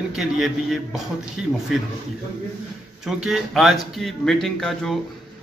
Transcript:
इनके लिए भी ये बहुत ही मुफीद होती है। क्योंकि आज की मीटिंग का जो